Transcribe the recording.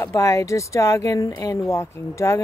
By just jogging and walking, jogging.